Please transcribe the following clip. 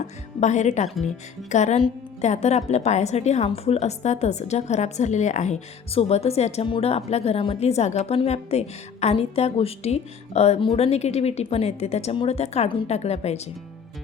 बाहेर टाकणे, कारण त्या तर आपल्या पायासाठी हार्मफुल असतातच, ज्या खराब झालेल्या आहे. सोबतच याच्यामुळं आपल्या घरामधली जागा पण व्यापते आणि त्या गोष्टी मुळं निगेटिव्हिटी पण येते, त्याच्यामुळं त्या काढून टाकल्या पाहिजे.